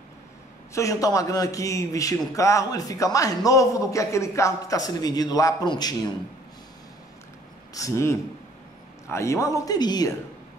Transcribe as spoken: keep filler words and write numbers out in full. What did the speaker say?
Se eu juntar uma grana aqui e investir num carro, ele fica mais novo do que aquele carro que está sendo vendido lá prontinho. Sim. Aí é uma loteria.